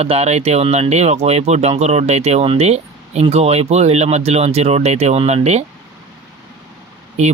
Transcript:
దారి అయితే ఉందండి. ఒకవైపు డొంక రోడ్డు అయితే ఉంది, ఇంకోవైపు ఇళ్ల మధ్యలోంచి రోడ్డు అయితే ఉందండి. ఈ.